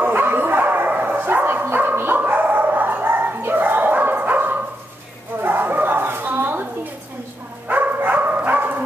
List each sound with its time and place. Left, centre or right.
0.0 s bow-wow: right
7.6 s dog: right